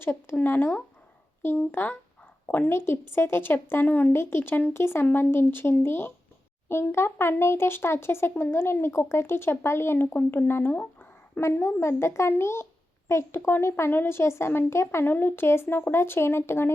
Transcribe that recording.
చెప్తున్నాను. ఇంకా కొన్ని టిప్స్ అయితే చెప్తాను అండి కిచెన్కి సంబంధించింది. ఇంకా పని అయితే స్టార్ట్ చేసే ముందు నేను మీకు ఒకటి చెప్పాలి అనుకుంటున్నాను. మనము బద్ధకాన్ని పెట్టుకొని పనులు చేసామంటే పనులు చేసినా కూడా చేయనట్టుగానే.